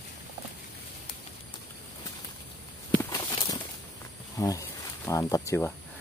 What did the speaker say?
Mantap jiwa.